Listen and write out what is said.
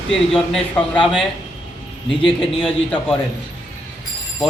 মুক্তির জন্যে সংগ্রামে নিজেকে নিয়োজিত করেন।